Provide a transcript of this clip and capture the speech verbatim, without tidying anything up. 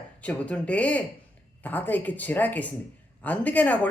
చెబుతుంటే తాతయ్యకి చిరాకేసింది. అందుకే నాకు.